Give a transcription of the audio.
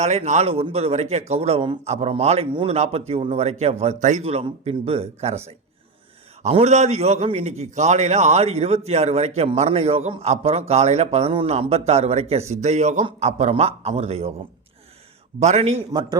காலை 4:09 வரைக்கும் கௌடவம், அப்புறம் மாலை 3:41 வரைக்கும் தைதுலம், பின்பு கரசை. அமிர்தாதி யோகம் இன்னைக்கு காலையில் 6:26 வரைக்கும் மரண யோகம், அப்புறம் காலையில் 11:56 வரைக்கும் சித்த யோகம், அப்புறமா அமிர்த யோகம். பரணி மற்றும்